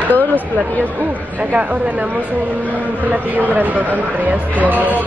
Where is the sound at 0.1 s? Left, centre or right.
Left.